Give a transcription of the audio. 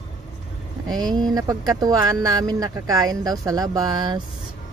Ay, napagkatuwaan namin nakakain daw sa labas.